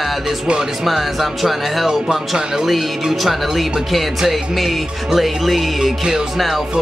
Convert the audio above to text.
This world is mine, I'm trying to help, I'm trying to lead. You trying to lead but can't take me. Lately, it kills now for